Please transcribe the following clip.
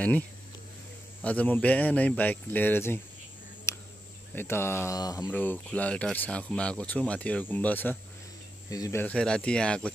नि आज म बिहानै बाइक लिएर चाहिँ यता हाम्रो खुलालटार साँखुमा आएको छु। माथि एउटा गुम्बा छ। हिजो बेलुकै राति आएको।